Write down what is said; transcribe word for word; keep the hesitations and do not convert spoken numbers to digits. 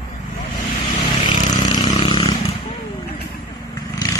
(no speech)